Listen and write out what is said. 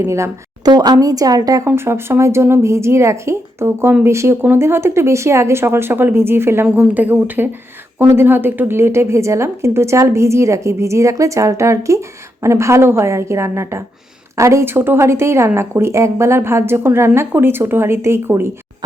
নিলাম। তো আমি চালটা এখন সব সময়ের জন্য ভিজিয়ে রাখি, তো কম বেশি কোনো দিন হয়তো একটু বেশি আগে সকাল সকাল ভিজিয়ে ফেললাম ঘুম থেকে উঠে, কোনো দিন হয়তো একটু লেটে ভেজালাম, কিন্তু চাল ভিজিয়ে রাখি। ভিজিয়ে রাখলে চালটা আর কি মানে ভালো হয় আর কি রান্নাটা। আর এই ছোটো হাঁড়িতেই রান্না করি, একবেলার ভাত যখন রান্না করি ছোটো হাঁড়িতেই করি।